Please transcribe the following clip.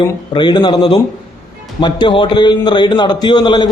Raid നടന്നതും മറ്റ് ഹോട്ടലുകളിൽ നിന്ന് റെയ്ഡ് നടത്തിയോ എന്നുള്ളതിനെ.